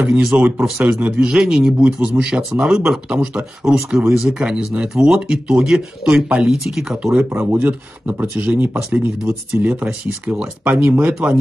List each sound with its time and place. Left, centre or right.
0.0 s speech: centre
0.3 s speech: right
0.6 s speech: centre
0.8 s speech: right
6.4 s speech: centre
7.0 s speech: centre
10.8 s speech: right